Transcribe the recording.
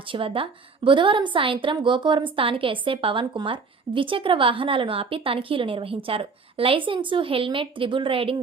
వద్ద బుధవారం సాయంత్రం గోకవరం స్థానిక ఎస్ఐ పవన్ కుమార్ ద్విచక్ర వాహనాలను ఆపి తనిఖీలు నిర్వహించారు. Licence, helmet, triple riding.